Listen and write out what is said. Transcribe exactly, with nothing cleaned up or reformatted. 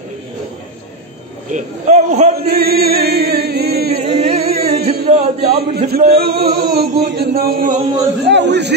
أو خليت بلادي عملت بلاد.